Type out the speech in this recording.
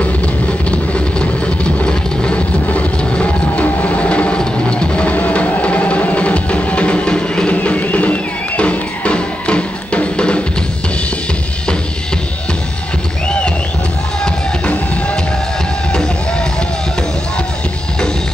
(no speech)